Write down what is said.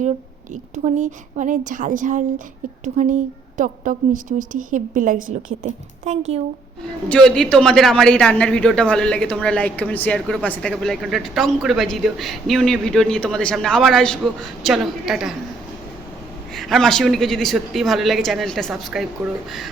একটুখানি মানে ঝাল ঝাল, একটুখানি টক টক, মিষ্টি মিষ্টি, হেব্বি লাগছিলো খেতে। Thank you. যদি তোমাদের আমার এই রান্নার ভিডিওটা ভালো লাগে, তোমরা like, comment, share করো, পাশে থাকা বেল আইকনটা টং করে বাজিয়ে দিও। New new video নিয়ে তোমাদের সামনে আবার আসবো। চলো, টাটা। আর মাসিমণিকে যদি সত্যিই ভালো লাগে, চ্যানেলটা সাবস্ক্রাইব করো।